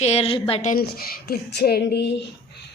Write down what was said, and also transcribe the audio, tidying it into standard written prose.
Share button click చేయండి.